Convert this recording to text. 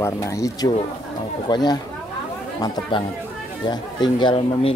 Warna hijau. Oh, pokoknya mantep banget ya, tinggal memilih.